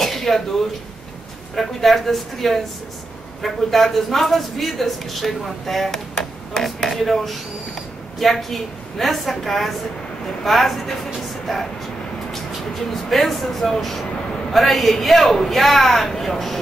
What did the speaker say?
Criador, para cuidar das crianças, para cuidar das novas vidas que chegam à Terra. Vamos pedir ao Oxum que aqui, nessa casa, dê paz e dê felicidade. Pedimos bênçãos ao Oxum. Ora, eu, Ya, mi Oxum.